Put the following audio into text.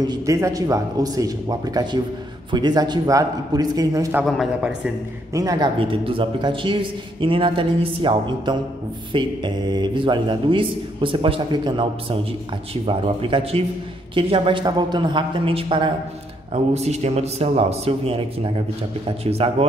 De desativado, ou seja, o aplicativo foi desativado e por isso que ele não estava mais aparecendo nem na gaveta dos aplicativos e nem na tela inicial. Então, visualizado isso, você pode estar clicando na opção de ativar o aplicativo, que ele já vai estar voltando rapidamente para o sistema do celular. Se eu vier aqui na gaveta de aplicativos agora,